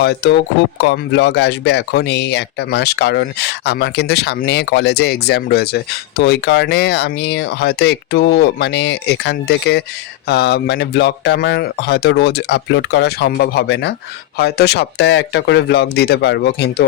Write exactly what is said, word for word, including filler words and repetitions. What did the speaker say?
হয়তো খুব কম ব্লগ আসবে এখন এই একটা মাস, কারণ আমার কিন্তু সামনে কলেজে এক্সাম রয়েছে। তো ওই কারণে আমি হয়তো একটু মানে এখান থেকে মানে ব্লগটা আমার হয়তো রোজ আপলোড করা সম্ভব হবে না, হয়তো সপ্তাহে একটা করে ব্লগ দিতে পারবো, কিন্তু।